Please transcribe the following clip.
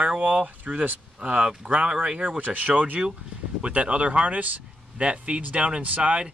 Firewall through this grommet right here, which I showed you with that other harness. That feeds down inside.